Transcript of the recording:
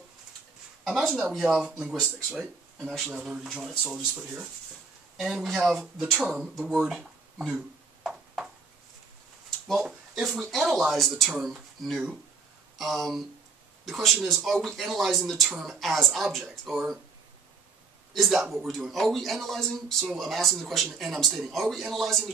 Imagine that we have linguistics, right? And actually I've already drawn it, so I'll just put it here. And we have the term, the word new. Well, if we analyze the term new, the question is, are we analyzing the term as object? Or is that what we're doing? Are we analyzing? So I'm asking the question and I'm stating, are we analyzing the